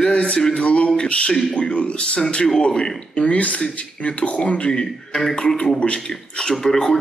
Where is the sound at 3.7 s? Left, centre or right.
Left.